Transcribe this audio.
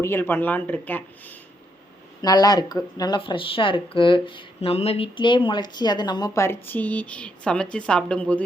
பொரியல் பண்ணலான் இருக்கேன். நல்லா இருக்குது, நல்லா ஃப்ரெஷ்ஷாக இருக்குது. நம்ம வீட்டிலே முளைச்சி அதை நம்ம பறித்து சமைச்சி சாப்பிடும்போது.